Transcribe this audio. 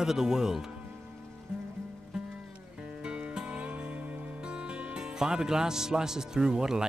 Over the world. Fibreglass slices through water like